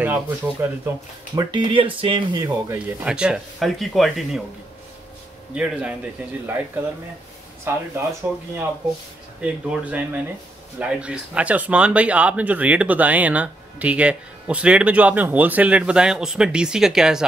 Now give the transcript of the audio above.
मैं आपको शो कर देता हूँ, मटेरियल सेम ही होगा ये, ठीक है, हल्की क्वालिटी नहीं होगी। ये डिज़ाइन देखें जी, लाइट कलर में सारे डार्क शो किए हैं आपको, एक दो डिज़ाइन मैंने लाइट बेस में। अच्छा उस्मान भाई, आपने जो रेट बताए हैं ना, ठीक है, उस रेट में जो आपने होलसेल रेट बताए हैं उसमें डीसी का क्या हिसाब?